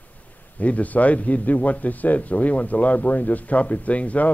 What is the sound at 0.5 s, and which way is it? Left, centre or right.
Speech, left.